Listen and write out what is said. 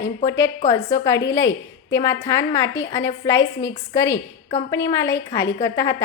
Imported કોલસો કાઢી લઈ તેમાં થાન માટી અને ફ્લાઇસ મિક્સ કરી કંપનીમાં લઈ ખાલી કરતા હતા.